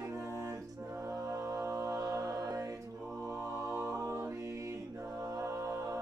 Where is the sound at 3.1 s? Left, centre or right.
Right.